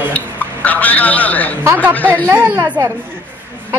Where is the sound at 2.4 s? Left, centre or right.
Right.